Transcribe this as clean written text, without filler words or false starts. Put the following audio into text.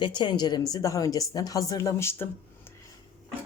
Tenceremizi daha öncesinden hazırlamıştım.